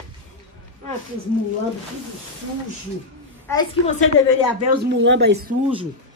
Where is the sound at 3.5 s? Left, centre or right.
Centre.